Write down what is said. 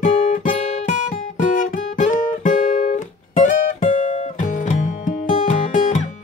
(no speech)